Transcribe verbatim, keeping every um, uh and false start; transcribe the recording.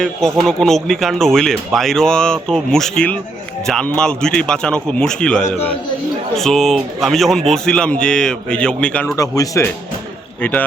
কখনো কোনো অগ্নিকাণ্ড হইলে বাইরে হওয়া তো মুশকিল, জানমাল দুইটাই বাঁচানো খুব মুশকিল হয়ে যাবে। সো আমি যখন বলছিলাম যে এই যে অগ্নিকাণ্ডটা হয়েছে এটা।